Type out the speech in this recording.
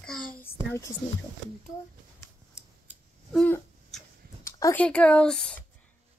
Guys, now we just need to open the door. Okay, girls.